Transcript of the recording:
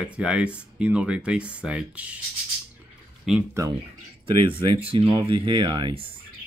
R$ 7,97. Então, R$ 309.